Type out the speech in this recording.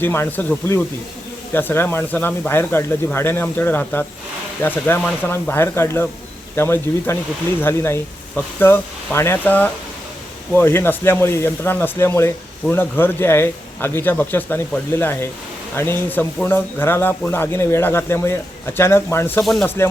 जी माणसं झोपली होती त्या सगळ्या माणसांना आम्ही बाहेर काढलं. जी भाड्याने आमच्याकडे राहतात त्या सगळ्या माणसांना आम्ही बाहेर काढलं. त्यामुळे जीवितहानी कुठलीही झाली नाही. फक्त पाण्याचा व हे नसल्यामुळे, यंत्रणा नसल्यामुळे पूर्ण घर जे आहे आगीच्या भक्ष्यस्थानी पडलेलं आहे आणि संपूर्ण घराला पूर्ण आगीने वेढा घातल्यामुळे अचानक माणसं पण नसल्यामुळे.